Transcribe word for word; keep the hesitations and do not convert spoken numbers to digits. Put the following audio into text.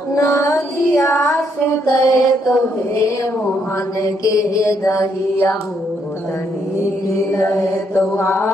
नदिया सुतै तो हे मोहन के दहिया। तनी पिलै तो।